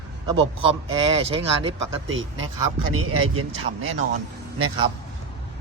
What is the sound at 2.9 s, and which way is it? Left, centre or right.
Speech, right.